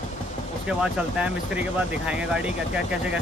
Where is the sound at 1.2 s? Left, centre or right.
Centre.